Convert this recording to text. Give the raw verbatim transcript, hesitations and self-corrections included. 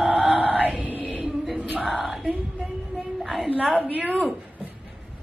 I love you.